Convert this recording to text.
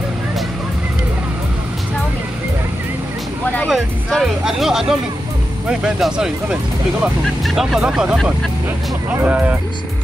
Tell me. What are you Sorry, I did not look. When you bend down, sorry, come here. Go back home. Don't come, don't come, don't come. Yeah.